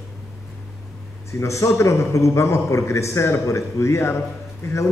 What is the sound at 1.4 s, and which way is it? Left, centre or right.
A man's voice, left.